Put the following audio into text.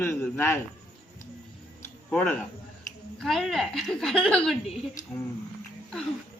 நாய் போடலாம். கழுதை கழுகுட்டி. ம்.